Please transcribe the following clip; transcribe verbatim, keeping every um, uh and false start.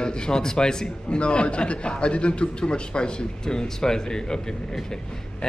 It's not spicy. No, it's okay. I didn't took too much spicy. Too much spicy. Okay, okay.